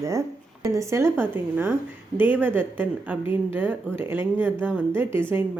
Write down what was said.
இந்த சிலை பார்த்தீங்கன்னா தேவதத்தன் அப்படின்ற ஒரு இளைஞர் தான் வந்து டிசைன்.